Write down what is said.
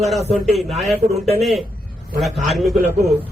గారు అటువంటి నాయకుడు ఉంటేనే మన కార్మికులకు.